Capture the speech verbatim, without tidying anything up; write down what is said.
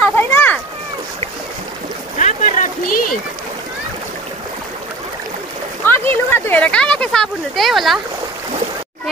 छैन। कहाँ पर रखी? अघि लुगा धोएर कहाँ राखे साबुनहरू, त्यही होला।